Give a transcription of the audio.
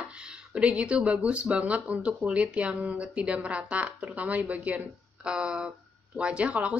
Udah gitu bagus banget untuk kulit yang tidak merata, terutama di bagian wajah. Kalau aku.